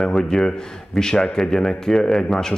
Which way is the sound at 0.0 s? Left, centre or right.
Centre.